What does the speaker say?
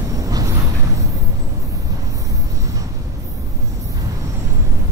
(no speech)